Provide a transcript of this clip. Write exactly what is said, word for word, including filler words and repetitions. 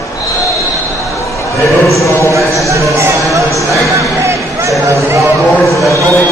Hey, folks, all matches have been signed for tonight. Check those boards for that.